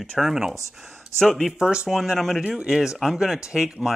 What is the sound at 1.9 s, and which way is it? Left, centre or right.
Speech, centre.